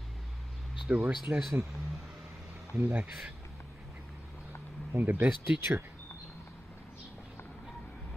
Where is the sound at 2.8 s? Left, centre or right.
Right.